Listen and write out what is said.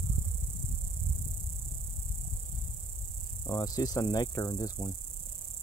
Oh, I see some nectar in this one.